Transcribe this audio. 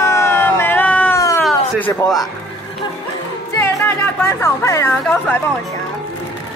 没了。谢谢 Pola。谢谢大家观赏，我派两个高手来帮我夹。